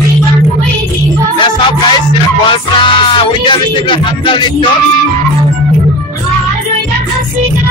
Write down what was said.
চাওক guys, Goalpara winter festival সাতটা নৃত্য।